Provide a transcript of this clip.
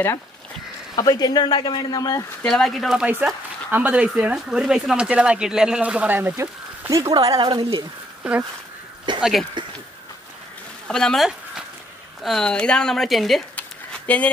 തരാം. അപ്പോൾ ഈ ടെന്റ് ഉണ്ടാക്കാൻ വേണ്ടി നമ്മൾ ചിലവാക്കിയിട്ടുള്ള പൈസ 50 പൈസയാണ്. ഒരു പൈസ നമ്മൾ ചിലവാക്കിയിട്ടില്ല എന്ന് നമുക്ക് പറയാൻ പറ്റും. നീ കൂടെ വരാതെ അവിടെ നില്ലേ. ഓക്കെ, അപ്പോൾ നമ്മൾ ഇതാണ് നമ്മുടെ ടെൻറ്റ്. ടെൻറ്റിന്.